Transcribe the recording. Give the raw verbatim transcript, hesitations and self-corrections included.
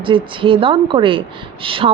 যে ছেদন করে।